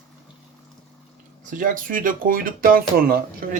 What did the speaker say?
Sıcak suyu da koyduktan sonra şöyle